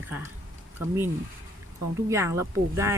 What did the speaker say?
ค่ะขมิ้นของทุกอย่างเราปลูกได้